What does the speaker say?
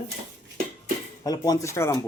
তাহলে 50 টাকা দাম।